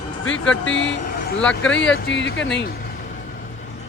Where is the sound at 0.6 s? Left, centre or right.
Left.